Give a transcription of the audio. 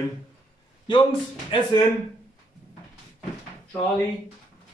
Jungs, essen! Charlie.